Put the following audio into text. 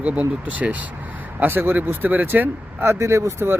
বন্ধুত্ব শেষ। আশা করি বুঝতে পেরেছেন, আর দিলে বুঝতে পারবেন।